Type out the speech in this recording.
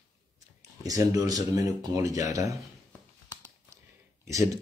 I se doolu soto mennu kuŋolu jaata. I se.